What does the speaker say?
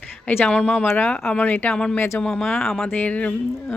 এই যে আমার মামারা, এটা আমার মেজো মামা, আমাদের।